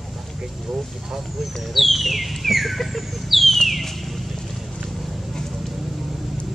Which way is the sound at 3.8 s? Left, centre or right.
Centre.